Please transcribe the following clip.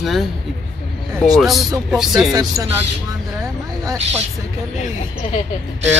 né? E boas, estamos um pouco decepcionados com o André, mas pode ser que ele... É,